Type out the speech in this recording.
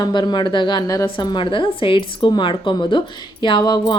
ಸಾಂಬಾರು ಮಾಡಿದಾಗ, ಅನ್ನ ರಸಂ ಮಾಡಿದಾಗ ಸೈಡ್ಸ್ಗೂ ಮಾಡ್ಕೊಬೋದು. ಯಾವಾಗೂ.